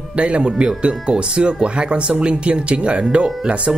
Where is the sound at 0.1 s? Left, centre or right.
Right.